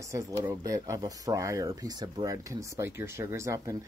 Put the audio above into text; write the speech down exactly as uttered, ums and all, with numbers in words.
Just a little bit of a fry or a piece of bread can spike your sugars up and